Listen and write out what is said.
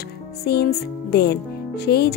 since then. সেই।